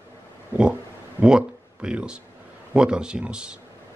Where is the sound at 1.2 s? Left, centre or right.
Centre.